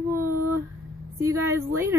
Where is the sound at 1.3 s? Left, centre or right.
Centre.